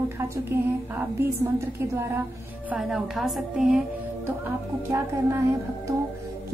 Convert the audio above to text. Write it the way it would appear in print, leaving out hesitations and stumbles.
उठा चुके हैं। आप भी इस मंत्र के द्वारा फायदा उठा सकते हैं। तो आपको क्या करना है भक्तों?